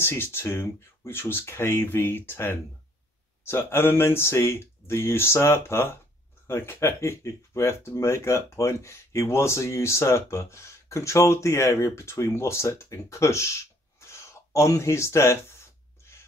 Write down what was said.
Tomb, which was KV10. So Amenmesse, the usurper, okay, we have to make that point, he was a usurper, controlled the area between Waset and Kush. On his death,